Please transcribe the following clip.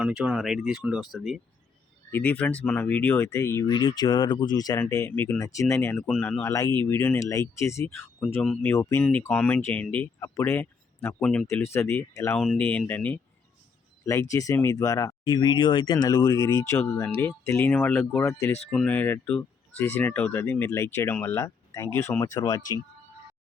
నుంచి మనం రైట్ తీసుకుంటే వస్తుంది. ఇది ఫ్రెండ్స్ మన వీడియో అయితే. ఈ వీడియో చివరి వరకు చూసారంటే మీకు నచ్చిందని అనుకున్నాను. అలాగే ఈ వీడియోని లైక్ చేసి కొంచెం మీ ఒపీనియన్ని కామెంట్ చేయండి. అప్పుడే నాకు కొంచెం తెలుస్తుంది ఎలా ఉంది ఏంటని. లైక్ చేసే మీ ద్వారా ఈ వీడియో అయితే నలుగురికి రీచ్ అవుతుందండి. తెలియని వాళ్ళకి కూడా తెలుసుకునేటట్టు చేసినట్టు అవుతుంది మీరు లైక్ చేయడం వల్ల. Thank you so much for watching.